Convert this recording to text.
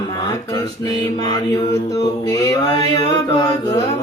કંસને માર્યો તો કહેવાયો ભગવાન.